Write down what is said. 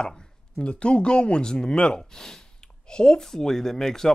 And the two good ones in the middle. Hopefully that makes up.